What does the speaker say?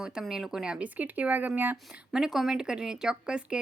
તમને લોકોને આ બિસ્કિટ કેવા ગમ્યા, મને કોમેન્ટ કરીને ચોક્કસ કે.